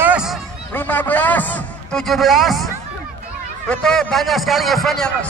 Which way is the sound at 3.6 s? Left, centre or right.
Centre.